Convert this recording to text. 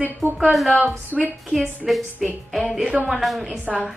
Lipuka Love Sweet Kiss Lipstick. And ito munang isa.